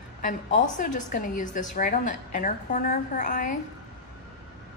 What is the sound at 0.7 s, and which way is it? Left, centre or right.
A woman's voice, left.